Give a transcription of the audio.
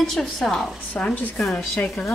Pinch of salt. So I'm just going to shake it up.